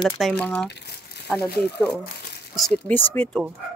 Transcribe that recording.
Na yung mga ano dito, oh. Biscuit-biscuit, oh.